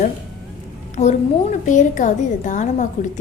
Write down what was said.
ஒரு 3 பேருக்காவது இதை தானமாக கொடுத்து.